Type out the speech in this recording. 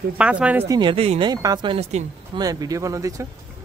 5 minus 3 हेर्दै हिँड है, 5 माइनस 3। म यहाँ भिडियो बनाउँदैछु।